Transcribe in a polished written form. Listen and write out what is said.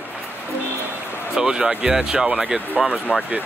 Told you I get at you all when I get to the farmer's market.